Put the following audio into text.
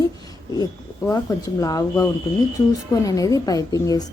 ఎక్కువ కొంచెం లావుగా ఉంటుంది, చూసుకొని అనేది పైపింగ్.